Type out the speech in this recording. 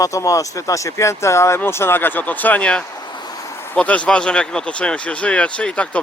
To ma już 15 pięter, ale muszę nagrać otoczenie, bo też ważne, w jakim otoczeniu się żyje, czyli tak to.